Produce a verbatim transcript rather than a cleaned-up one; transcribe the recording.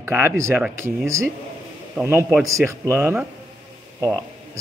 Cabe, zero a quinze. Então não pode ser plana. Ó,